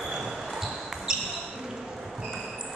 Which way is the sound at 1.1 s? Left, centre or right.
Centre.